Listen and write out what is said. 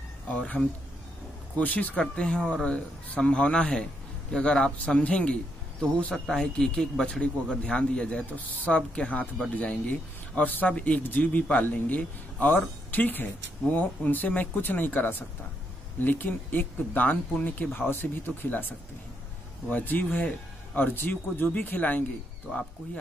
और हम कोशिश करते हैं और संभावना है कि अगर आप समझेंगे तो हो सकता है कि एक एक बछड़े को अगर ध्यान दिया जाए तो सबके हाथ बढ़ जाएंगे और सब एक जीव भी पाल लेंगे। और ठीक है, वो उनसे मैं कुछ नहीं करा सकता, लेकिन एक दान पुण्य के भाव से भी तो खिला सकते हैं। वह जीव है और जीव को जो भी खिलाएंगे तो आपको ही।